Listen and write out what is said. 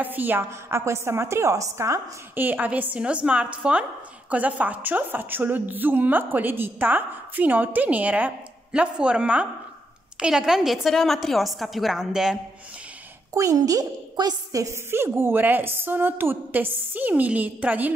A questa matrioska e avessi uno smartphone, cosa faccio? Faccio lo zoom con le dita fino a ottenere la forma e la grandezza della matrioska più grande. Quindi queste figure sono tutte simili tra di